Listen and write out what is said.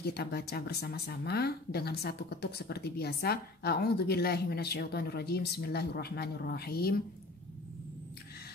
Kita baca bersama-sama dengan satu ketuk seperti biasa. A'udzubillahi minasyaitonirrajim. Bismillahirrahmanirrahim.